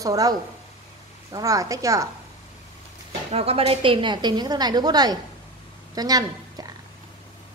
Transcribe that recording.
Sổ đâu? Đúng rồi, tích chưa? Rồi qua bên đây tìm nè, tìm những cái thứ này đưa bút đây cho nhanh.